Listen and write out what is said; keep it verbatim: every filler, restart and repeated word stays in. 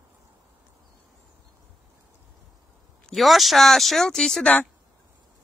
Йоша, Шелти, сюда.